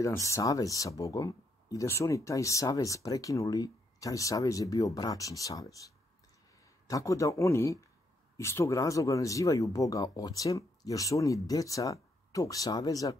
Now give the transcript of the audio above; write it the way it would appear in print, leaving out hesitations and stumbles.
Jedan savez sa Bogom i da su oni taj savez prekinuli, taj savez je bio bračni savez. Tako da oni iz tog razloga nazivaju Boga ocem, jer su oni deca tog saveza.